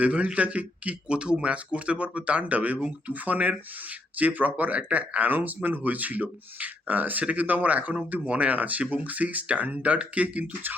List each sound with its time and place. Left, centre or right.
0.0 s speech: right